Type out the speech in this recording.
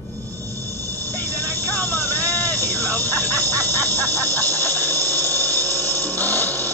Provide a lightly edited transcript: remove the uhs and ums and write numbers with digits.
He's in a coma, man! He loves it.